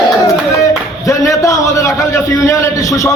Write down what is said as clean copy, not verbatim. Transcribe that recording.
যে নেতা আমাদের রাখালগাছি ইউনিয়ন একটি সুসং।